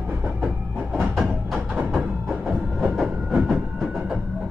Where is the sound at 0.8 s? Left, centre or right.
Right.